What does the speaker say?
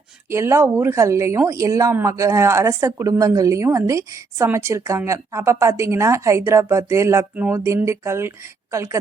எல்லா ஊர்கள்லேயும் எல்லா அரச குடும்பங்கள்லேயும் வந்து சமைச்சிருக்காங்க. அப்போ பார்த்தீங்கன்னா ஹைதராபாத்து, லக்னோ, திண்டுக்கல், கல்கத்தா.